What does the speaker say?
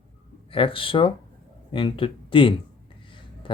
100 into 3।